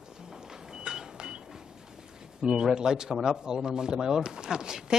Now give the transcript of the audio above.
Little red lights coming up. Alderman Montemayor.